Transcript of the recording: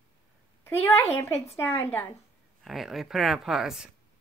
Can we do our handprints now? I'm done. All right, let me put it on pause.